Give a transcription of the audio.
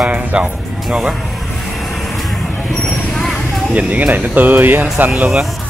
Đậu ngon quá. Nhìn những cái này nó tươi á, nó xanh luôn á.